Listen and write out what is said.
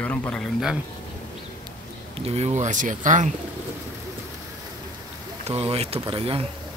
Llevaron para arrendar. Yo vivo hacia acá. Todo esto para allá.